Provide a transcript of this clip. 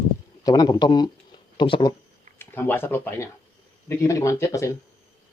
แต่วันนั้นผมต้มสับปะรด ทำไวน์สับปะรดไปเนี่ย ดีกรีมันอยู่ประมาณ 7%